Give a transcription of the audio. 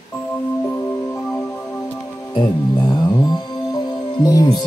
And now, music.